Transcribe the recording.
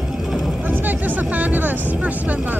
Let's make this a fabulous first spin.